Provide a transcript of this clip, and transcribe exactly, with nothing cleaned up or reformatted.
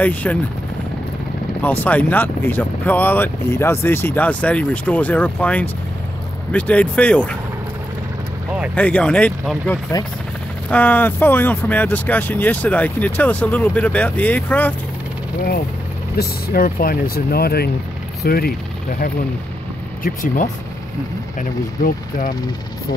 I'll say nut, he's a pilot, he does this, he does that, he restores aeroplanes. Mister Ed Field. Hi. How you going, Ed? I'm good, thanks. Uh, following on from our discussion yesterday, can you tell us a little bit about the aircraft? Well, this aeroplane is a nineteen thirty de Havilland Gipsy Moth, mm-hmm. and it was built um, for